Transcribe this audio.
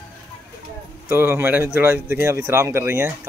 तो मैडम थोड़ा देखिए विश्राम कर रही हैं।